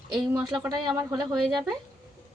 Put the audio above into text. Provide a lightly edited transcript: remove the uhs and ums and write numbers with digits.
এই মশলা কটাই আমার হলে হয়ে যাবে।